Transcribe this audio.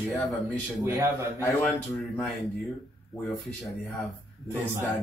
We have a mission. We have a mission. I want to remind you, we officially have less than